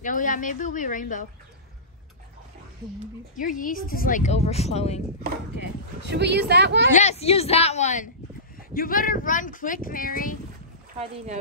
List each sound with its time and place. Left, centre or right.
0.0 s speech: left
3.3 s speech: left
6.0 s speech: right
6.9 s speech: left
11.0 s speech: right